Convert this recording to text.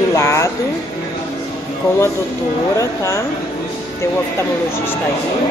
Do lado, com a doutora, tá? Tem um oftalmologista aí.